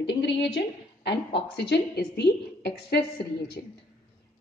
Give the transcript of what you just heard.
Reagent and oxygen is the excess reagent.